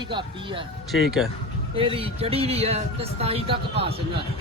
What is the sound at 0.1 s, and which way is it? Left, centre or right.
Speech, centre.